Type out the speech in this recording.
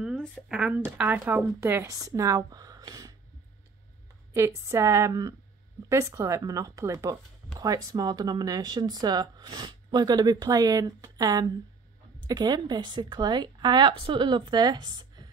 And I found this. Now, it's basically like Monopoly, but quite small denomination. So we're going to be playing a game, basically. I absolutely love this.